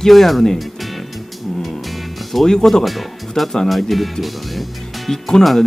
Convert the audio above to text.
勢いあるねってね。うん、そういうことかと。2つ穴開いてるっていうことはね、1個の穴。